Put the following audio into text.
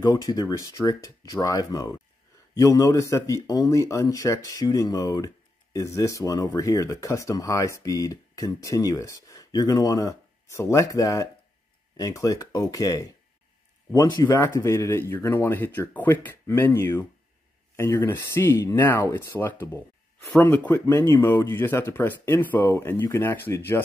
Go to the restrict drive mode. You'll notice that the only unchecked shooting mode is this one over here, the custom high speed continuous. You're going to want to select that and click OK. Once you've activated it, you're going to want to hit your quick menu and you're going to see now it's selectable. From the quick menu mode, you just have to press info and you can actually adjust.